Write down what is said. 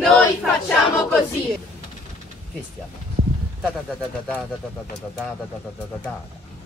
Noi facciamo così. Chesta è 'a cosa. Ta ta ta ta.